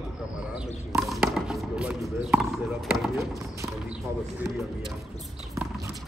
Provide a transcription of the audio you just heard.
Tu camarada me chingó a mí también. Yo lo ayudé to set up right here, and he called the city on me after.